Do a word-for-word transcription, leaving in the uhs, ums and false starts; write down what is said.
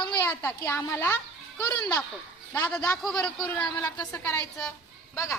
सांगूया आता की आम्हाला करून दाखव. दादा, दाखव बरं करून आम्हाला कसं करायचं. बघा.